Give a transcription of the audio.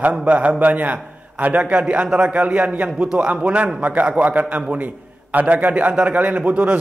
Hamba-hambanya, adakah di antara kalian yang butuh ampunan? Maka aku akan ampuni. Adakah di antara kalian yang butuh